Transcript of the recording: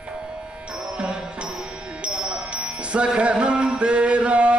ಸಖನಂತೆ.